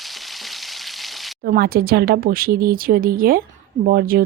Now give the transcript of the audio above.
তো মাছের ঝালটা বসিয়ে দিয়েছি ওদিকে। বর যেহেতু।